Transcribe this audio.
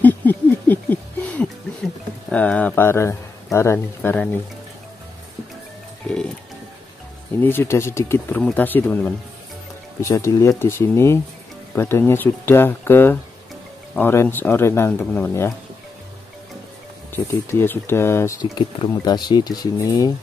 Parah nih. Oke, ini sudah sedikit bermutasi teman-teman. Bisa dilihat di sini badannya sudah ke orange-orangean teman-teman ya. Jadi dia sudah sedikit bermutasi di sini.